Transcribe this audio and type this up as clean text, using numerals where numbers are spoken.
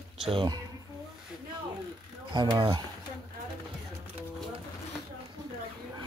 So I'm